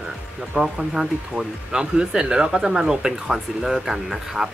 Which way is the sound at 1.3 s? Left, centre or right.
Centre.